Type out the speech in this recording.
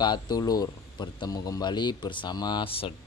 Lur, bertemu kembali bersama.